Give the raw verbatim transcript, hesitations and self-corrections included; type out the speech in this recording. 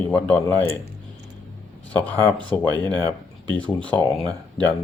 วัดดอนไร่ สภาพสวยนะครับ ปีศูนย์สองนะยัน